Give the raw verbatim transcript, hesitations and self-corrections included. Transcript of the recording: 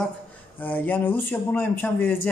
Yəni Rusiya buna imkan verəcək.